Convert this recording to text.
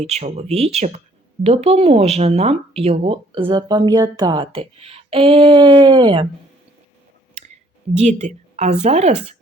Чоловічок допоможе нам його запам'ятати. Е. Діти, а зараз